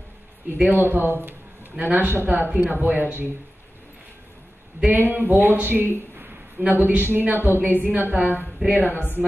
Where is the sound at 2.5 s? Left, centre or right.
Right.